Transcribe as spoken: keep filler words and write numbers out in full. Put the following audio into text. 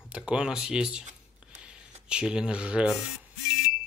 Такой у нас есть Челленджер.